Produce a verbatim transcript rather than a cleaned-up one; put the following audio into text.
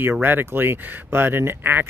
Theoretically, but in actual